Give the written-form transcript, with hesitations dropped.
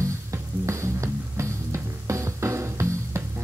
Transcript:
(no speech)